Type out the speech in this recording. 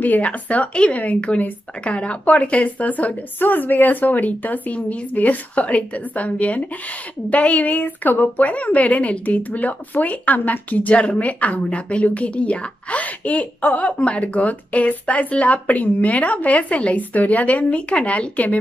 Videazo y me ven con esta cara porque estos son sus videos favoritos y mis videos favoritos también. Babies, como pueden ver en el título, fui a maquillarme a una peluquería y oh my god, esta es la primera vez en la historia de mi canal que me